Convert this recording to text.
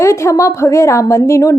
અયોધ્યામાં ભવ્ય રામ મંદિરનું.